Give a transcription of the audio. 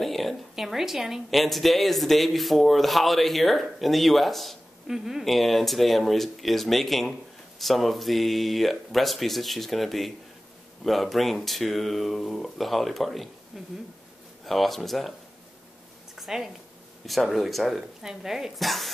And Anne-Marie Janney. And today is the day before the holiday here in the U.S. Mm-hmm. And today Anne-Marie is making some of the recipes that she's going to be bringing to the holiday party. Mm-hmm. How awesome is that? It's exciting. You sound really excited. I'm very excited.